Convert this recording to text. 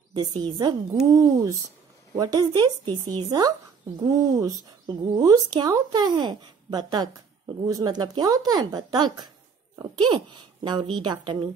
This is a goose. What is this? This is a goose. Goose क्या होता है? बतख। Goose मतलब क्या होता है? बतख। Okay, now read after me.